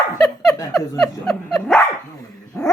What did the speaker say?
Ben televizyon izleyeceğim. Ne olabilir?